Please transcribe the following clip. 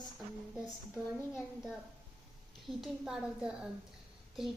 This burning and the heating part of the 3D.